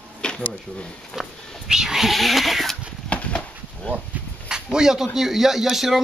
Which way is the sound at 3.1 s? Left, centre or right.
Left.